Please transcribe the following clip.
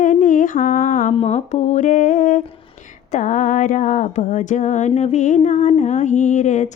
નિહામ પૂરે, તારા ભજન વિના નહીં રે.